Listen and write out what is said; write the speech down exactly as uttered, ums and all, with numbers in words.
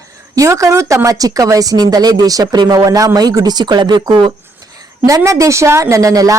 ಯುವಕರು ತಮ್ಮ ಚಿಕ್ಕ ವಯಸ್ಸಿನಿಂದಲೇ ದೇಶ ಪ್ರೇಮವನ್ನ ಮೈಗೂಡಿಸಿಕೊಳ್ಳಬೇಕು. ನನ್ನ ದೇಶ, ನನ್ನ ನೆಲ.